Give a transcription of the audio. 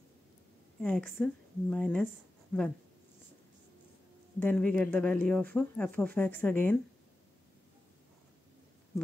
X minus 1. Then we get the value of f of x again.